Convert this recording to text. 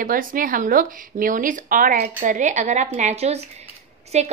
में हम लोग मेयोनीज और ऐड कर रहे हैं। अगर आप नाचोस से